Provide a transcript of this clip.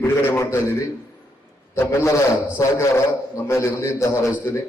ಬಿಡುಗಡೆ ಮಾಡ್ತಾ ಇದ್ದೀವಿ. ತಮ್ಮೆಲ್ಲರ ಸಹಕಾರ ನಮ್ಮ ಮೇಲೆ ಇರಲಿ ಅಂತ ಹಾರೈಸ್ತೀನಿ.